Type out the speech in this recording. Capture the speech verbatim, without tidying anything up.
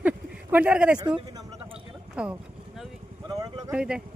कोणत्या वर्गात आहेस तू? हो, नववीत आहे.